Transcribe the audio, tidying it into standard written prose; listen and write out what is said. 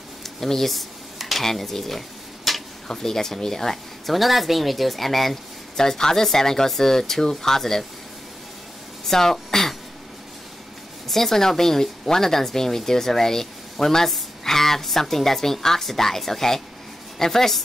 Let me use pen, it's easier. Hopefully you guys can read it. Alright, so we know that's being reduced, Mn. So it's positive 7 goes to 2 positive. So, since we know one of them is being reduced already, we must have something that's being oxidized, okay? And first,